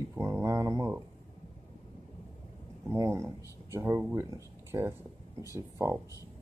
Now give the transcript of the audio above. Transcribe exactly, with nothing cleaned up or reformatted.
People and line them up. Mormons, Jehovah's Witnesses, Catholic. You see false.